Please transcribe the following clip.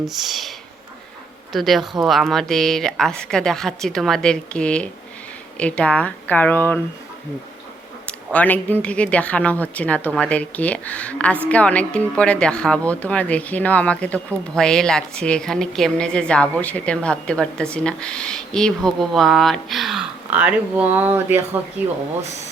তো দেখো, আমাদের আজকে দেখাচ্ছি তোমাদেরকে এটা, কারণ অনেক দিন থেকে দেখানো হচ্ছে না তোমাদেরকে। আজকে অনেক দিন পরে দেখাবো, তোমরা দেখে নাও। আমাকে তো খুব ভয়ে লাগছে, এখানে কেমনে যে যাব সেটা আমি ভাবতে পারতেছি না। ই ভগবান, আরে দেখো কি অবস্থা।